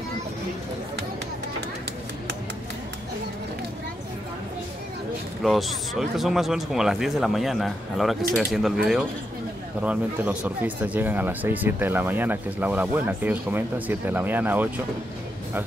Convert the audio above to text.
Ahorita son más o menos como las 10 de la mañana a la hora que estoy haciendo el video. Normalmente los surfistas llegan a las 6, 7 de la mañana, que es la hora buena que ellos comentan, 7 de la mañana, 8.